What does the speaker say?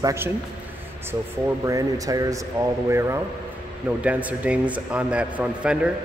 Inspection. So 4 brand new tires all the way around. No dents or dings on that front fender.